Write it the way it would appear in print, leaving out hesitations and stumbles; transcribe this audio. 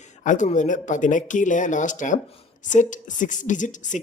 அதுக்கு என்ன பார்த்தீங்கன்னா கீழே லாஸ்ட்டாக செட் 6 டிஜிட்.